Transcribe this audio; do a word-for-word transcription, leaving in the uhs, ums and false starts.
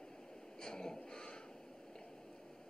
その。